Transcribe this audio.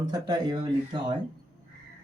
আনসারটা এভাবে লিখতে হয়।